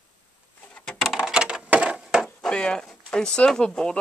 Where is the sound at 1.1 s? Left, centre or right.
Centre.